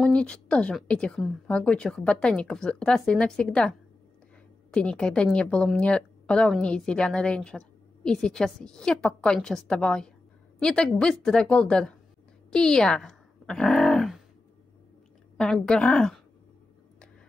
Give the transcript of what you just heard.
Уничтожим этих могучих ботаников раз и навсегда. Ты никогда не был мне ровнее, Зеленый Рейнджер. И сейчас я покончу с тобой. Не так быстро, Голдер. Кия! Ага.